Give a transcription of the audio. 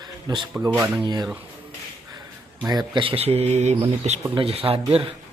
No, sa paggawa ng yero. Mahirap kasi manipis pag nandiyan sa hardware.